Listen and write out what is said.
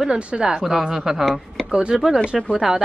不能吃的。葡萄和核桃。狗子不能吃葡萄的。